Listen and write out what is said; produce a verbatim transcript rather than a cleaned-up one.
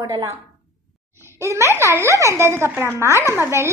போடலாம். இது மாதிரி நல்லா வெந்ததுக்கு அப்புறமா நம்ம வெள்ளை.